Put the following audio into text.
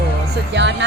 สุดยอด